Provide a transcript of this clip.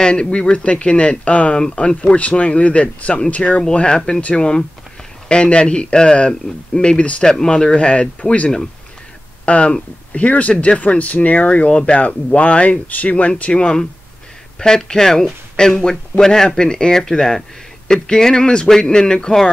And we were thinking that, unfortunately, that something terrible happened to him, and that he maybe the stepmother had poisoned him. Here's a different scenario about why she went to Petco and what happened after that. If Gannon was waiting in the car